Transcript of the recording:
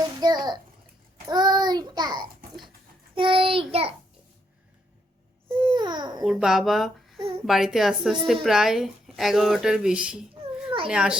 ওর বাবা বাড়িতে আস্তে আস্তে প্রায় 11টার বেশি, মানে।